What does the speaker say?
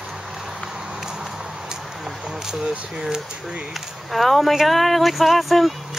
And come up to this here tree. Oh my god, it looks awesome.